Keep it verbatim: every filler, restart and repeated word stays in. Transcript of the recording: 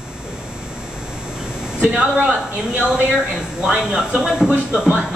So now the robot's in the elevator and it's lining up. Someone pushed the button.